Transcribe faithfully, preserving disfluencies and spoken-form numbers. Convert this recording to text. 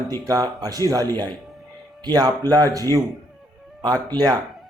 टीका अशी झाली आहे की आपला जीव आतल्या.